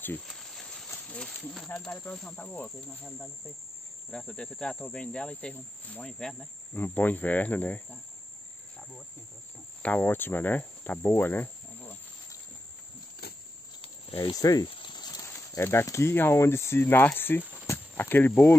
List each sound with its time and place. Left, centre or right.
0.2 s a sound: centre
1.0 s speech: centre
2.3 s speech: left
4.1 s speech: centre
9.8 s speech: left
13.7 s cricket: left
14.3 s speech: left
14.7 s snake: left
15.2 s speech: left